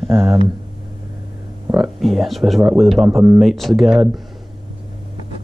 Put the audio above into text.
Right, yeah, I suppose right where the bumper meets the guard.